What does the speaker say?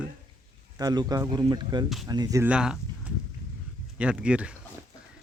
तालुका गुरमटकल आणि जिल्हा यादगीर.